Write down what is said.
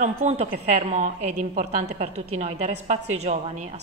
Un punto che è fermo ed importante per tutti noi, dare spazio ai giovani.